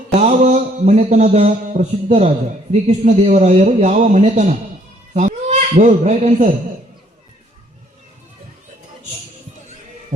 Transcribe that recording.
ಯಾವ ಮನೆತನದ ಪ್ರಸಿದ್ಧ ರಾಜ ಶ್ರೀಕೃಷ್ಣ ದೇವರಾಯರು? ಯಾವ ಮನೆತನ? Good, right answer.